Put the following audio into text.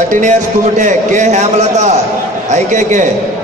13 years kumite K Hemalatha IKK.